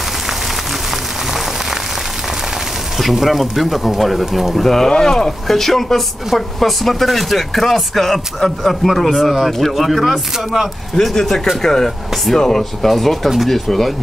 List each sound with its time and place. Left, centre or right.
1.3 s a sound: centre
3.0 s speech: centre
4.8 s speech: left
5.5 s speech: centre
9.5 s speech: centre
9.8 s speech: centre
10.3 s speech: centre
11.6 s speech: centre